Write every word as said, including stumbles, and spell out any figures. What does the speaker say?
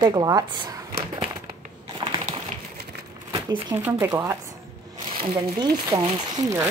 Big Lots. These came from Big Lots. And then these things here.